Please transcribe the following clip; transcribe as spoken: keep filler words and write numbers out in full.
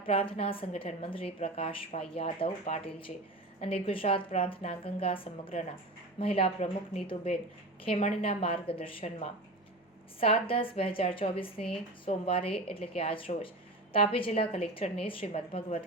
પ્રાંતના સંગઠન મંત્રી પ્રકાશભાઈ યાદવ પાટીલજી અને ગુજરાત પ્રાંતના ગંગા સમગ્રના મહિલા પ્રમુખ નીતુબેન ખેમાણીના માર્ગદર્શનમાં સાત દસ બે હજાર ચોવીસની સોમવારે, એટલે કે આજરોજ, તાપી જિલ્લા કલેક્ટરને શ્રીમદ ભગવદ્.